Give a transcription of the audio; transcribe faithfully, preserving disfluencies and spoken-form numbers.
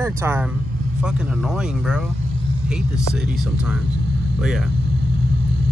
Time. Fucking annoying, bro. Hate this city sometimes. But yeah.